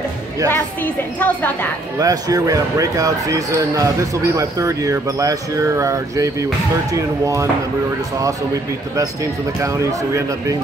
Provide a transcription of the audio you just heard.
Yes. Last season. Tell us about that. Last year we had a breakout season. This will be my third year, but last year our JV was 13-1, and we were just awesome. We beat the best teams in the county, so we ended up being